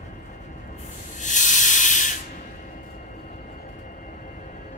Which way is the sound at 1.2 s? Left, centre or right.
Left.